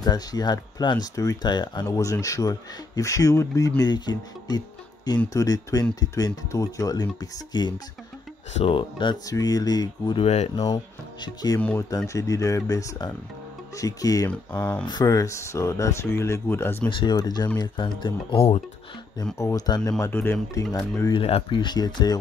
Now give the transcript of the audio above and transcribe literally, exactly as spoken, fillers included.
That she had plans to retire and wasn't sure if she would be making it into the twenty twenty Tokyo Olympics Games. So that's really good right now. She came out and she did her best and she came um first, so that's really good. As me say, the Jamaicans them out, them out and them a do them thing, and me really appreciate say.